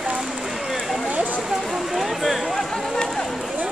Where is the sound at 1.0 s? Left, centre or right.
Right.